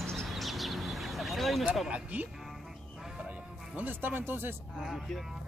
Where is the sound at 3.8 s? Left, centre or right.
Right.